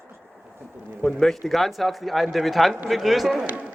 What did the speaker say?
Und möchte ganz herzlich einen Debütanten begrüßen.